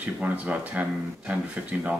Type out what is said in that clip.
Cheap one, it's about $10 to $15.